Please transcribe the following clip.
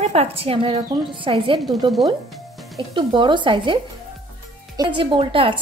পাচ্ছি আমরা এরকম সাইজের দুটো বোল, একটু বড় সাইজের। এই যে বোলটা আছে।